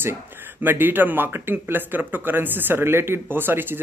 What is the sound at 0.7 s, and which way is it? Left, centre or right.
Speech, right.